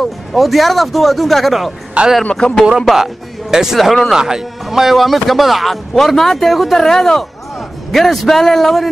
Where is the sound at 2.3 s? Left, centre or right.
Centre.